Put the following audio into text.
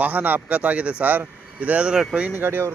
ವಾಹನ ಅಪಘಾತ ಆಗಿದೆ ಸರ್. ಇದಾದ್ರೆ ಟ್ರೈನ್ ಗಾಡಿ ಅವ್ರು.